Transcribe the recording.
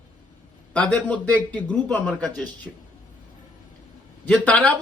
তাদের মধ্যে একটি গ্রুপ আমার কাছে এসেছিল যে তারা।